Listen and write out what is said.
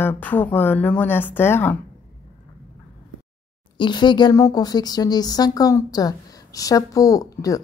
pour le monastère. Il fait également confectionner 50 chapeaux de